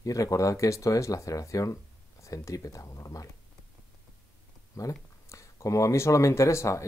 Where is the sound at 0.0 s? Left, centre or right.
Left.